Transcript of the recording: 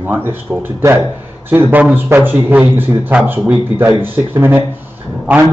Like this for today. See at the bottom of the spreadsheet here, you can see the tabs for weekly, daily, 60-minute. I'm